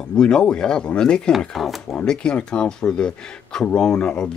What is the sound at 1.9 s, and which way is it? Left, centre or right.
Speech, centre.